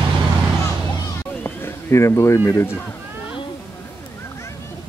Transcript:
You didn't believe me, did you?